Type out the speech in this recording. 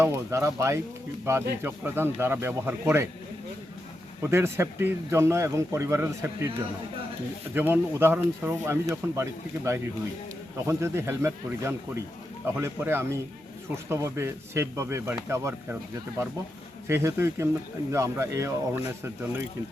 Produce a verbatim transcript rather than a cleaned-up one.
যারা বাইক বা দ্বিচক্রযান যারা ব্যবহার করে, ওদের সেফটির জন্য এবং পরিবারের সেফটির জন্য, যেমন উদাহরণস্বরূপ আমি যখন বাড়ি থেকে বাইরে হই, তখন যদি হেলমেট পরিধান করি, তাহলে পরে আমি সুস্থভাবে, সেফভাবে বাড়িতে আবার ফেরত যেতে পারবো। সেহেতুই কিন্তু আমরা এই অ্যাওয়ারনেসের জন্যই কিন্তু।